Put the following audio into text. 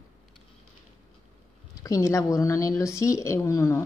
Quindi lavoro un anello sì e uno no.